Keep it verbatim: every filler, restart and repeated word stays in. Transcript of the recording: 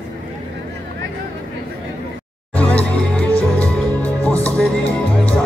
Posteljica.